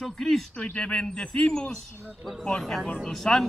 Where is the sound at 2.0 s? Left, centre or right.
Right.